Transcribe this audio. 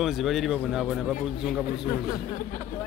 Bali eri babonaabona, babuzunga buzunzi.